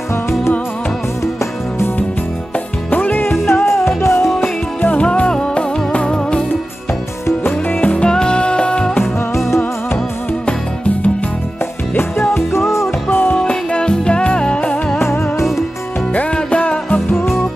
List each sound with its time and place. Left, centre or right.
2.9 s music: left
3.6 s music: left
4.8 s music: left
7.4 s music: left
8.1 s music: centre
12.0 s music: left
13.4 s music: centre
15.0 s music: left
16.3 s music: left